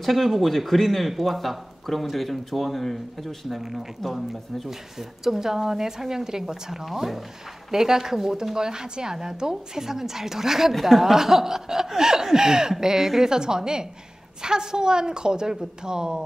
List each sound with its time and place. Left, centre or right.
0.0 s a woman's voice: centre